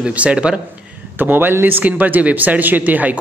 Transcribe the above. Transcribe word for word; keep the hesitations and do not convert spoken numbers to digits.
Website પર. તો મોબાઈલની સ્ક્રીન પર જે વેબસાઇટ છે તે હાઈકોર્ટ.